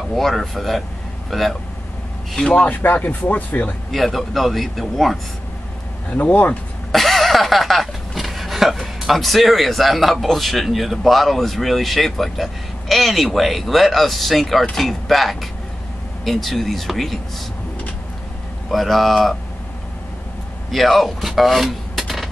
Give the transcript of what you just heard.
Water for that human slosh back and forth feeling. Yeah, the warmth. And the warmth. I'm serious. I'm not bullshitting you. The bottle is really shaped like that. Anyway, let us sink our teeth back into these readings. But, yeah, oh,